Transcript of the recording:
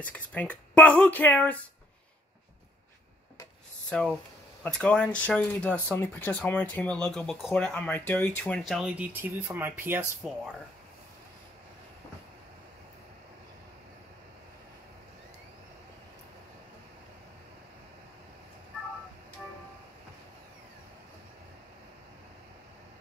Is pink, but who cares? So let's go ahead and show you the Sony Pictures Home Entertainment logo recorded on my 32-inch LED TV from my PS4.